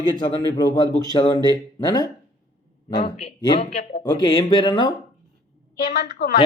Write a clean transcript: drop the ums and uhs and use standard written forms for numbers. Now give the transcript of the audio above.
చదవండి, ప్రభుపాద బుక్స్ చదవండి నానా. నాన్న ఏం ఓకే, ఏం పేరు అన్నావు? హేమంత్ కుమార్.